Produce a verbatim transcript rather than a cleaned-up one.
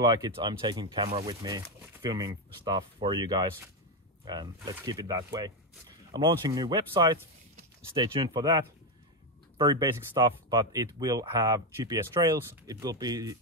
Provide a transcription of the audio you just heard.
Like it. I'm taking camera with me, filming stuff for you guys, and let's keep it that way. I'm launching a new website. Stay tuned for that. Very basic stuff, but it will have G P S trails. It will be